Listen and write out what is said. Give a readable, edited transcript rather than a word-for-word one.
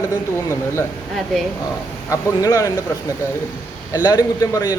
നല്ലതെന്ന് തോന്നുന്നുണ്ട് അല്ലേ? അതെ. ആ, അപ്പൊ നിങ്ങളാണ് എന്റെ പ്രശ്നക്കാർ. എല്ലാവരും കുറ്റം പറയല്ല.